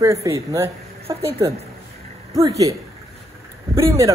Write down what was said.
Perfeito, né? Só que nem tanto. Por quê? Primeiramente,